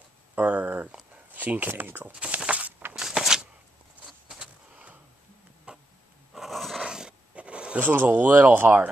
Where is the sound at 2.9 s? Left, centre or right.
Centre.